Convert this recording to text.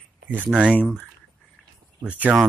His name was John.